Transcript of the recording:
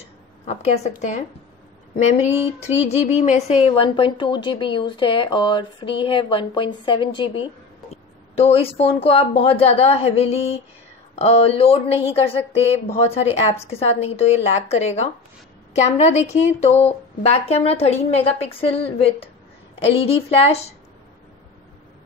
आप कह सकते हैं। मेमोरी 3 GB में से 1.2 GB used है और फ्री है 1.7 GB। तो इस फ़ोन को आप बहुत ज़्यादा हैवीली लोड नहीं कर सकते बहुत सारे ऐप्स के साथ, नहीं तो ये लैग करेगा। कैमरा देखें तो back camera 13 megapixel with LED flash।